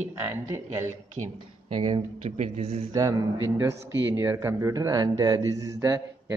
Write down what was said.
And L key. Again, repeat, this is the Windows key in your computer, and this is the